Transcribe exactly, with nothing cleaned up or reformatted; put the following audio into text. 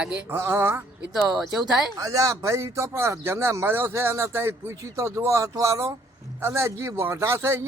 લાગે. હા. એ તો કેવું થાય? અલ્યા ભાઈ, તો પણ જેને મળ્યો છે અને તઈ પૂછી તો જુઓ હથવારો, અને જે મોઢા છે.